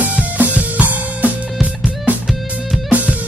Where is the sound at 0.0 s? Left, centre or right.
Right.